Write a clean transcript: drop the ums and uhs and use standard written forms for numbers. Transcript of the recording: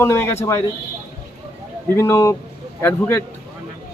নেমে গেছে বাইরে, বিভিন্ন অ্যাডভোকেট।